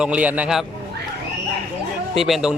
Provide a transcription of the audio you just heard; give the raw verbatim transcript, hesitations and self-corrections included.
โรงเรียนนะครับ ที่เป็นตรง